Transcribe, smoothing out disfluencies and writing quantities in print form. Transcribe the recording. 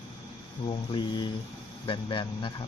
วงรีแบนๆนะครับ